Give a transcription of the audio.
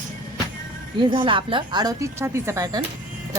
हे झालं आपलं 38 छातीचं पॅटर्न.